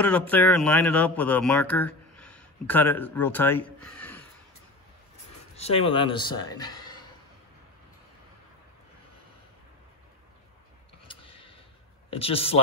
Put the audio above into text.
Put it up there and line it up with a marker and cut it real tight. Same with on this side. It just slides.